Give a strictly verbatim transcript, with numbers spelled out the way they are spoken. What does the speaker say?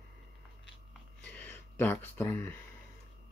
Так, странно.